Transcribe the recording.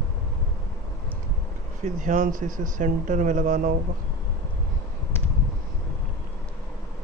काफ़ी ध्यान से इसे सेंटर में लगाना होगा।